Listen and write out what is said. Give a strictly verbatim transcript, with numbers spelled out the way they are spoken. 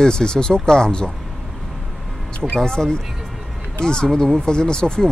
Esse, esse é o seu Carlos, ó. O seu Carlos está ali em cima do muro fazendo a sua filmagem.